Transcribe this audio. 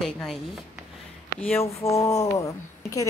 Tenho aí. E eu vou querer.